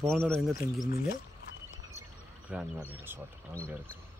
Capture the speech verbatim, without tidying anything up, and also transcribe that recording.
போன தடவை எங்கே தங்கியிருந்தீங்க? கிராண்ட் வேலி ரெசார்ட் அங்கே இருக்குது.